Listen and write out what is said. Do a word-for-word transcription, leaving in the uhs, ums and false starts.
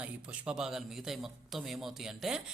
ఈ పుష్ప భాగాలు మిగతాయి మొత్తం ఏమవుతాయి అంటే.